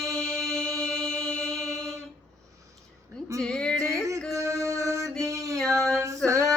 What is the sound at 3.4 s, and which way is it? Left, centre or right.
Female singing, centre.